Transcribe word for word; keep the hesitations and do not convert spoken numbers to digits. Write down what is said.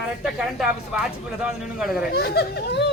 கரெக்டா current office watch தான் வந்து நின்று கிடக்குறேன்.